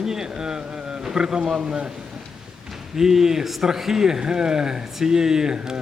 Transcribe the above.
Мені притаманне і страхи цієї.